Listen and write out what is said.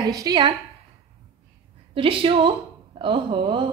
आहे श्रियान, तुझे शू. ओहो.